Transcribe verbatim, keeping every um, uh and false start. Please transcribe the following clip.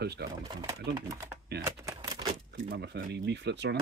Postcard on the front. I don't, yeah. Couldn't remember if there are any leaflets or anything.